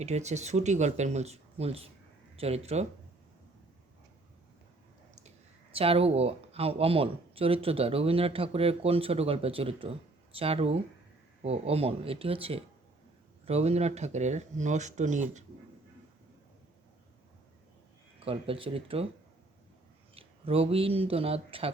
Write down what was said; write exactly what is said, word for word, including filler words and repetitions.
এটি হচ্ছে ছুটি গল্পের মূল মূল চরিত্র। চারু ও অমল চরিত্রদ্বয় রবীন্দ্রনাথ ঠাকুরের কোন ছোট গল্পের চরিত্র? চারু ও অমল, এটি হচ্ছে রবীন্দ্রনাথ ঠাকুরের নষ্টনীড় গল্পের চরিত্র। রবীন্দ্রনাথ ঠাকুর।